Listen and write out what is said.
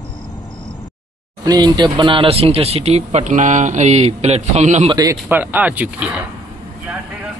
अपनी Banaras intercity Patna platform number 1 पर आ चुकी है।